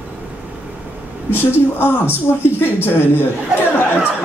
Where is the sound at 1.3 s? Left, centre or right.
Left.